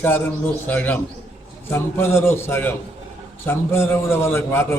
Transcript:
అధికారంలో సగం, సంపదలో సగం, సంపదలో కూడా వాళ్ళకి వాటా.